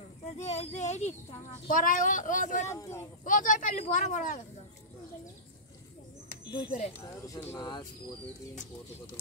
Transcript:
পড়ায় ও জয় পাইলে বড় বড় হয়ে গেছে দুই করে। মাছ প্রতিদিন কত কত।